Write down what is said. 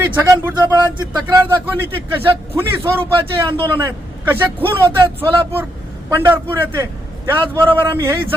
छगन भुजबळांची तक्रार दाखवली की कशा खुनी स्वरूपाचे आंदोलन आहेत, कसे खून होत आहेत सोलापूर, पंढरपूर येथे. त्याचबरोबर आम्ही हेही